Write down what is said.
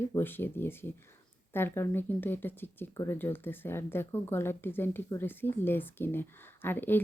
বসিয়ে দিয়েছি, তার কারণে কিন্তু এটা চিকচিক করে জ্বলতেছে। আর দেখো গলার ডিজাইনটি করেছি লেস কিনে, আর এই